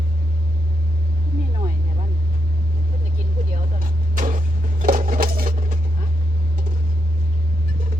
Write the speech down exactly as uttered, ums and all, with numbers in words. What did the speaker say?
มีหน่อยแต่บ้าน เพิ่นจะกินผู้เดียวตอนนั้น ฮะ